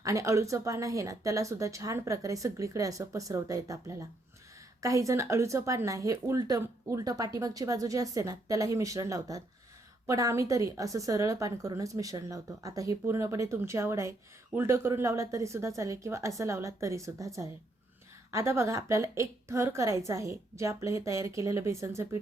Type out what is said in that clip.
आणि अळूचं पान आहे ना, त्यालासुद्धा छान प्रकारे सगळीकडे असं पसरवता येतं आपल्याला. काही जण अळूचं पान ना हे उलटं उलटं पाठीमागची बाजू जी असते ना त्याला हे मिश्रण लावतात, पण आम्ही तरी असं सरळ पान करूनच मिश्रण लावतो. आता ही पूर्णपणे तुमची आवड आहे, उलटं करून लावला तरीसुद्धा चालेल किंवा असं लावला तरीसुद्धा चालेल. आता बघा, आपल्याला एक थर करायचं आहे. जे आपलं हे तयार केलेलं बेसनचं पीठ.